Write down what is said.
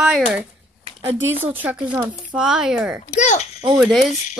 Fire! A diesel truck is on fire. Go! Oh, it is?